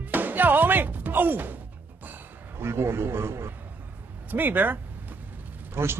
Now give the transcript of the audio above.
Yo, homie! Oh! Where you going, little man? It's me, Bear. Nice.